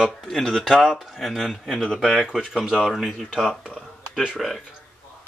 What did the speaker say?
Up into the top and then into the back, which comes out underneath your top dish rack.